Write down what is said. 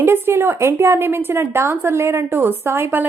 ఇండస్ట్రీలో ఎన్టీఆర్ ని మించిన డాన్సర్ లేరంటూ సాయి పల్లవి.